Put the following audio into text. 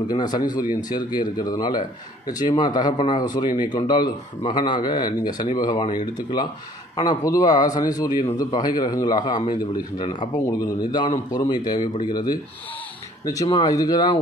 ஏன்னா சனி சூரியன் சேர்க்கை இருக்கிறதுனால நிச்சயமாக தகப்பனாக சூரியனை கொண்டால் மகனாக நீங்கள் சனி பகவானை எடுத்துக்கலாம். ஆனால் பொதுவாக சனி சூரியன் வந்து பகை கிரகங்களாக அமைந்து விடுகின்றன. அப்போ உங்களுக்கு கொஞ்சம் நிதானம், பொறுமை தேவைப்படுகிறது. நிச்சயமாக இதுக்கு தான்.